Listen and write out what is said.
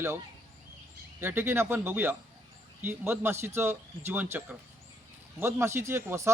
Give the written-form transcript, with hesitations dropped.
आहोत. या ठिकाणी आपण बघूया की मधमाशीचं जीवनचक्र. मधमाशीची एक वसाहत.